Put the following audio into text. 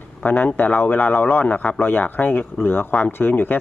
เพราะนั้นแต่เราเวลาเราร่อนนะครับ เราอยากให้เหลือความชื้นอยู่แค่